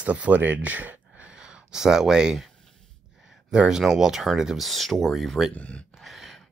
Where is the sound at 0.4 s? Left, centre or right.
Right.